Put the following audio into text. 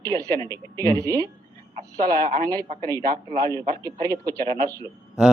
గట్టిగా అరిశానండి. గట్టిగా అరిసి అస్సలు అనగానే పక్కన ఈ డాక్టర్లు వాళ్ళు పరిగెత్తుకొచ్చారు ఆ నర్సులు.